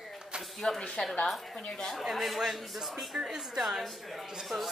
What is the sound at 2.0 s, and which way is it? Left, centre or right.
Speech, centre.